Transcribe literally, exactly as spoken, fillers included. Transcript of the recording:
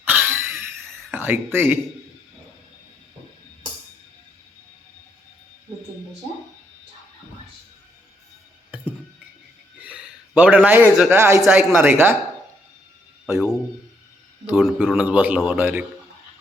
ऐकतंय. लुचून बसा. बाबड्या, नाही यायचं का? आईचं ऐकणार आहे का? अयो, तोंड फिरूनच बसला बा डायरेक्ट.